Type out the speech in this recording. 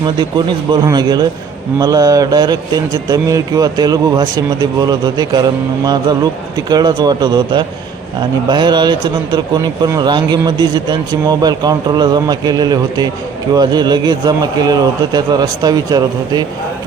मध्ये कोणीच बोलणं गेलं. मला डायरेक्ट त्यांचे तमिळ किंवा तेलुगू भाषेमध्ये बोलत होते, कारण माझा लुक तिकडलाच वाटत होता. आणि बाहेर आल्याच्या नंतर कोणी पण रांगेमध्ये जे त्यांचे मोबाईल काउंटरला जमा केलेले होते किंवा जे लगेज जमा केलेलं होतं त्याचा रस्ता विचारत होते.